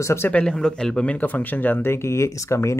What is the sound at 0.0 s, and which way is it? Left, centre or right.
Speech, left.